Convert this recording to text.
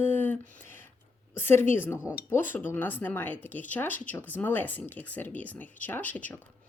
сервізного посуду. У нас немає таких чашечок, з малесеньких сервізних чашечок.